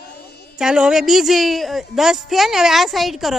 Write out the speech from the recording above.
ચાલો, હવે બીજી 10 થયા ને, હવે આ સાઈડ કરો.